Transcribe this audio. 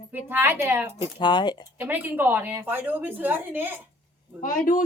ปิดท้ายแต่ ปิดท้าย จะไม่ได้กินก่อนไง คอยดูพี่เสือทีนี้ คอยดู